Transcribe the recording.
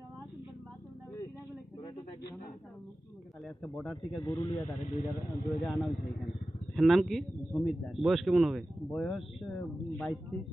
তাহলে আজকে বর্ডার থেকে গরু লিয়া তারে দইরা আনা হয়েছে এখানে। এর নাম কি? সমীর দাস। বয়স কেমন হবে? বয়স 22।